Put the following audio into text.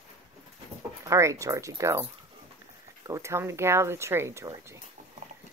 All right, Georgie, go. Go tell him to get out of the tree, Georgie.